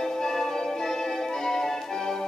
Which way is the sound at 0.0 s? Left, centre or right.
Centre.